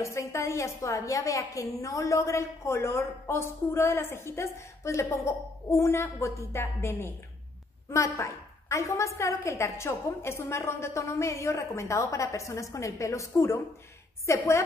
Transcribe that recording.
Los 30 días todavía vea que no logra el color oscuro de las cejitas, pues le pongo una gotita de negro. Magpie. Algo más claro que el Dark Choco, es un marrón de tono medio recomendado para personas con el pelo oscuro. Se puede